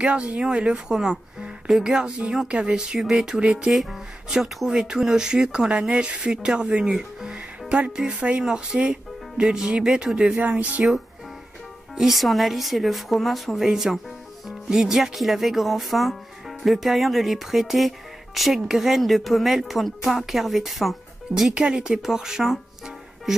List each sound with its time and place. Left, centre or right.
0.0 s speech: right
3.0 s speech: centre
3.3 s speech: centre
3.7 s speech: centre
7.3 s music: right
8.1 s speech: right
10.4 s speech: right
12.1 s speech: centre
21.5 s speech: centre